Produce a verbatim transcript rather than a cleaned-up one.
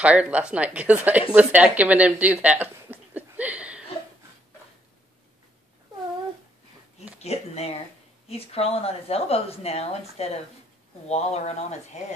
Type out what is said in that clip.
Tired last night because I was having him do that. He's getting there. He's crawling on his elbows now instead of wallering on his head.